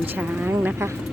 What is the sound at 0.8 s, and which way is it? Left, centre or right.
Speech, right.